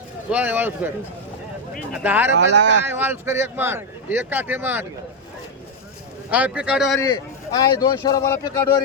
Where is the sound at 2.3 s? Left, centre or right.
Right.